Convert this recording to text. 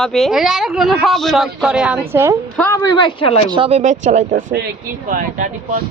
হবে শখ করে আনছে, সবই বাইক চালাইবো, সবই বাইক চালাইতেছে। কি কয় দাদি?